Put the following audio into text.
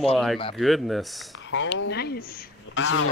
My goodness. Nice.